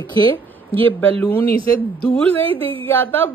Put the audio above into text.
देखिए ये बैलून इसे दूर से ही दिख गया था।